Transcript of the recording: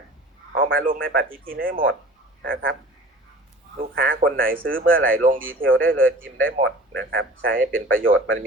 เอามาลงในปฏิทินให้หมดนะครับ ลูกค้าคนไหนซื้อเมื่อไหร่ลง detail ได้เลยพิมพ์ได้หมดนะครับ ใช้เป็นประโยชน์มัน